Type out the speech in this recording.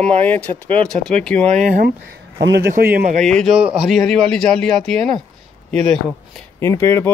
हम आए हैं छत पे, और छत पे क्यों आए हैं हम? हमने देखो ये मंगाई, ये जो हरी हरी वाली जाली आती है ना, ये देखो इन पेड़।